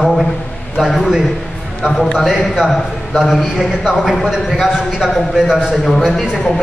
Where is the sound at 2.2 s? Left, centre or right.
Centre.